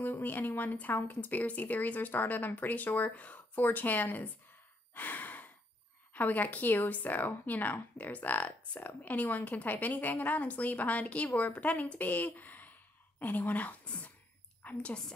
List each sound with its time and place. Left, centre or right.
0.0 s a woman's voice: left
4.9 s sigh: left
6.1 s a woman's voice: left